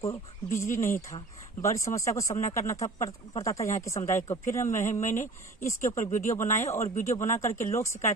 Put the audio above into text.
को बिजली नहीं था, बड़ी समस्या को सामना करना पड़ता था यहाँ के समुदाय को। फिर मैंने इसके ऊपर वीडियो बनाया और वीडियो बना करके लोग शिकायत।